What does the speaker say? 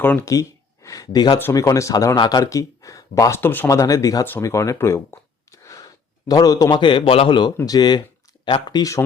কি, দ্বিঘাত সমীকরণের সাধারণ আকার কি, বাস্তব সমাধানে দ্বিঘাত সমীকরণের প্রয়োগ। ধরো তোমাকে বলা হলো যে একটি